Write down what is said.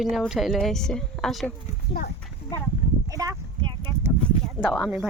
না উঠাই লয়ে আইছে। আসো, দাও আমি।